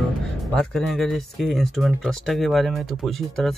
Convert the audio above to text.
बात करें अगर इसके इंस्ट्रूमेंट क्लस्टर के बारे में तो कुछ इस तरह से।